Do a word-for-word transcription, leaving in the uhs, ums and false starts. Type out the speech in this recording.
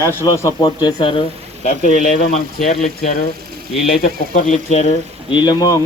క్యాష్లో support చేశారు, లేకపోతే వీళ్ళు ఏదో మనకు చీరలు ఇచ్చారు, వీళ్ళైతే కుక్కర్లు ఇచ్చారు, వీళ్ళేమో.